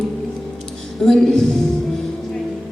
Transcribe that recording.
When.